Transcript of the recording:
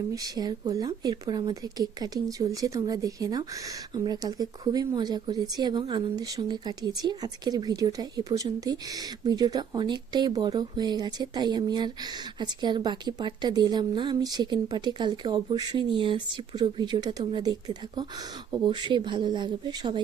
আমি শেয়ার করলাম। এরপর আমাদের কেক কাটিং চলছে, তোমরা দেখে নাও। আমরা কালকে খুবই মজা করেছি এবং আনন্দের সঙ্গে কাটিয়েছি। আজকের ভিডিওটা এ পর্যন্তই। ভিডিওটা অনেকটাই বড় হয়ে গেছে, তাই আমি আর আজকে আর বাকি পার্টটা দিলাম না। আমি সেকেন্ড পার্টে কালকে অবশ্যই নিয়ে আসছি। পুরো ভিডিওটা তোমরা দেখতে থাকো, অবশ্যই ভালো লাগবে সবাই।